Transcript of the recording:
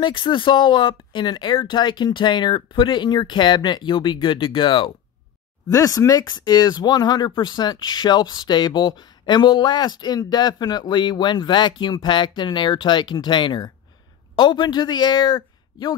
Mix this all up in an airtight container, put it in your cabinet, you'll be good to go. This mix is 100% shelf stable and will last indefinitely when vacuum packed in an airtight container. Open to the air, you'll